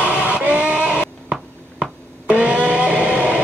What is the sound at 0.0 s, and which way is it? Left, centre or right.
Bleat, right.